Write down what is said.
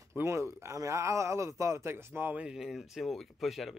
We want to, I mean, I love the thought of taking a small engine and seeing what we can push out of it.